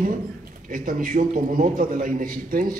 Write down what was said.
Esta misión tomó nota de la inexistencia.